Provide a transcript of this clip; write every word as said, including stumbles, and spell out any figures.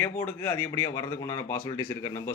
ஏ போர்டுக்கு அதிகப்படியாக வரதுக்கு உண்டான பாசிபிலிட்டிஸ் இருக்கிற நம்பர்ஸ்.